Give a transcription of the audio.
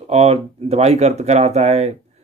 और दवाई कराता है।